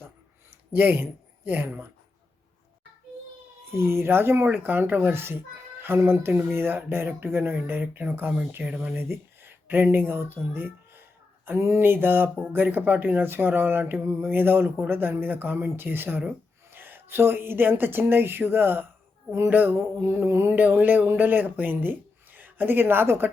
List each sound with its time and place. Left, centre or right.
0.7 s speech: right
3.8 s speech: right
4.4 s speech: right
8.6 s speech: centre
9.0 s speech: right
20.7 s speech: right